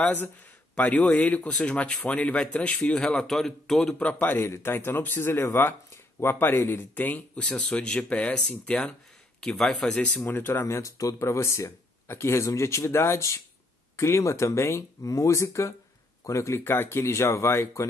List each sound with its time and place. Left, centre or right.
0.0 s a man's voice: left
3.3 s speech: centre
4.0 s a man's voice: left
4.4 s speech: left
7.4 s speech: centre
10.2 s speech: left